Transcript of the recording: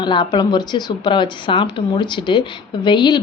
நல்லா அப்பளம் பொரித்து சூப்பராக வச்சு சாப்பிட்டு முடிச்சுட்டு வெயில்.